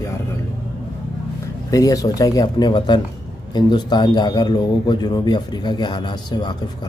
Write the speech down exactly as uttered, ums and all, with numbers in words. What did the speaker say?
तैयार कर लूँ। फिर यह सोचा कि अपने वतन हिंदुस्तान जाकर लोगों को जनूबी अफ्रीका के हालात से वाकिफ़।